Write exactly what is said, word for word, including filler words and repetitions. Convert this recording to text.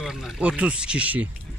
otuz kişi.